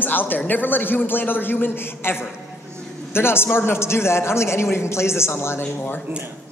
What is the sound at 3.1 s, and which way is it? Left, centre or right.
A man's voice, left.